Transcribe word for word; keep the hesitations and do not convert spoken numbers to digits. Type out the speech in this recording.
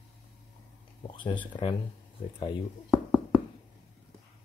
Boxnya keren, dari kayu.